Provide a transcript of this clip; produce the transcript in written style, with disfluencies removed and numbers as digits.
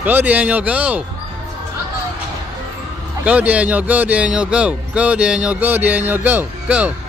Go, Daniel, go. Go, Daniel, go, Daniel, go. Go, Daniel, go, Daniel, go, go.